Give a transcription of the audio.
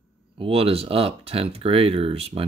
What is up, 10th graders? My